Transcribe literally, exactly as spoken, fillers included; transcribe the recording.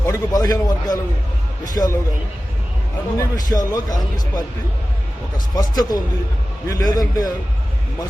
బడుగు బలహీన వర్గాల విషయాల్లో కానీ, అన్ని విషయాల్లో కాంగ్రెస్ పార్టీ ఒక స్పష్టత ఉంది. వీళ్ళు లేదంటే.